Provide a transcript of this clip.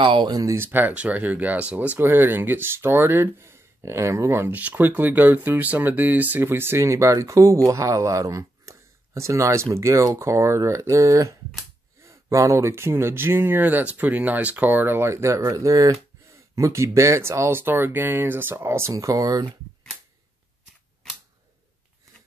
In these packs right here, guys. So let's go ahead and get started. And we're going to just quickly go through some of these, see if we see anybody cool. We'll highlight them. That's a nice Miguel card right there. Ronald Acuna Jr. That's a pretty nice card. I like that right there. Mookie Betts, All-Star Games. That's an awesome card.